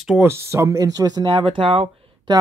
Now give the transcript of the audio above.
Restore some interest in Avatar.